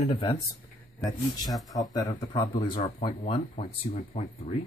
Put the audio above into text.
Events that each have the probabilities are 0.1, 0.2, and 0.3.